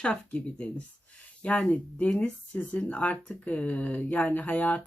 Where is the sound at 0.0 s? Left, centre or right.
Centre.